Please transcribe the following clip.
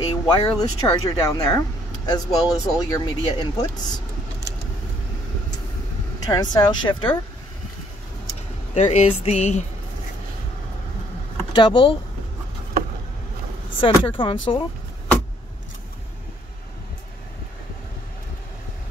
A wireless charger down there, as well as all your media inputs. Turnstile shifter. There is the double center console.